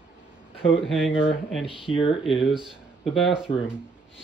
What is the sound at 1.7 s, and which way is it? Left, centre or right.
Speech, left.